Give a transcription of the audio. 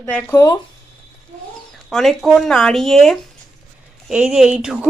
দেখো অনেকক্ষণ নাড়িয়ে এই যে এইটুকু।